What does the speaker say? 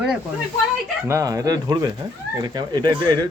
না, এটা ধরবে। হ্যাঁ, এটা এটা এটা।